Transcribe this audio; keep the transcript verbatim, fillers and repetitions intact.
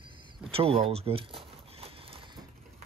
The tool roll's good.